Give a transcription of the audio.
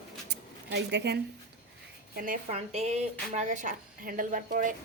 Guys দেখেন, এখানে ফ্রন্টে আমরা আগে হ্যান্ডেল বার পরে।